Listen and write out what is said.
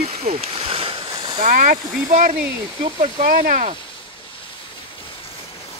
Tak, výborný, super kolena.